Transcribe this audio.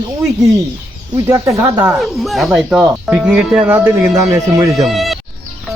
We কি, we তো একটা গাধা। গাধাই তো। পিকনিকের টাকা না দিলে কিন্তু আমি এসে মরে যাবো।